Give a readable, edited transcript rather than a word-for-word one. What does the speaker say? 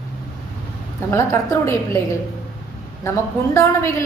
நம்மளாம் கர்த்தருடைய பிள்ளைகள். நமக்கு உண்டானவைகள்.